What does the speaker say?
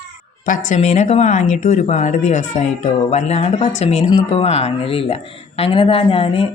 പച്ചമീനൊക്കെ വാങ്ങിയിട്ട് ഒരുപാട് ദിവസമായിട്ടോ, വല്ലാണ്ട് പച്ചമീനൊന്നും ഇപ്പോൾ വാങ്ങലില്ല. അങ്ങനെ ദാ ഞാൻ.